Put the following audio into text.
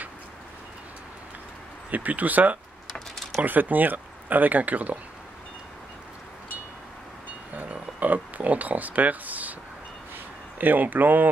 Et puis tout ça, on le fait tenir avec un cure-dent. Alors hop, on transperce et on plante.